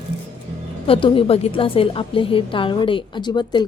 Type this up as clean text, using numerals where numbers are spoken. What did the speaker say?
तर तुम्ही बघितलं असेल, आपले हे डाळवडे अजिबात तेल.